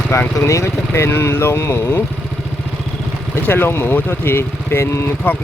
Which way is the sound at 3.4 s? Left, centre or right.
Left.